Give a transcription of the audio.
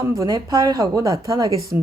3분의 8 하고 나타나겠습니다.